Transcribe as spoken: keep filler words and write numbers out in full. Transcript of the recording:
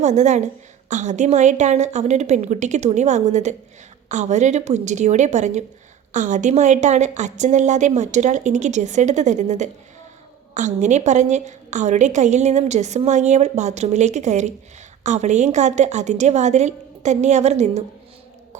വന്നതാണ്. ആദ്യമായിട്ടാണ് അവനൊരു പെൺകുട്ടിക്ക് തുണി വാങ്ങുന്നത്. അവരൊരു പുഞ്ചിരിയോടെ പറഞ്ഞു. ആദ്യമായിട്ടാണ് അച്ഛനല്ലാതെ മറ്റൊരാൾ എനിക്ക് ഡ്രസ്സ് എടുത്ത് തരുന്നത്. അങ്ങനെ പറഞ്ഞ് അവരുടെ കയ്യിൽ നിന്നും ഡ്രസ്സും വാങ്ങിയവൾ ബാത്റൂമിലേക്ക് കയറി. അവളെയും കാത്ത് അതിന്റെ വാതിലിൽ തന്നെ അവർ നിന്നു.